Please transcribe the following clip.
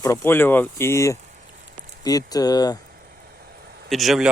Прополював і підживляв.